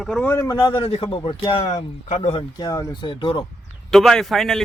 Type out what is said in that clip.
કરવું હોય ને મને તો નથી ખબર પડે ક્યાં ખાડો છે ને ક્યાં ઓલું છે ઢોરો. તો ભાઈ, ફાઇનલી.